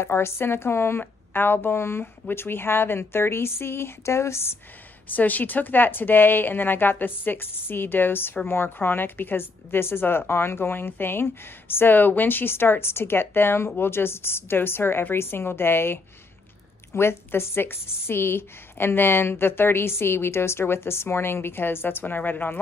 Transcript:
Arsenicum album, which we have in 30C dose. So she took that today, and then I got the 6C dose for more chronic because this is an ongoing thing. So when she starts to get them, we'll just dose her every single day with the 6C, and then the 30C we dosed her with this morning because that's when I read it online.